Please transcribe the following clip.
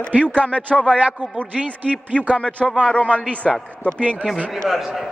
Piłka meczowa Jakub Burdziński, piłka meczowa Roman Lisak. To pięknie.